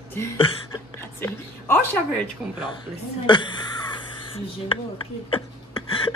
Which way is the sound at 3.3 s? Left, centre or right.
Centre.